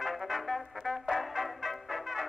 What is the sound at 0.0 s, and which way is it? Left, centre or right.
Brass instrument, centre.